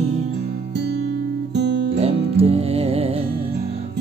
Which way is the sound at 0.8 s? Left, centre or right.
Right.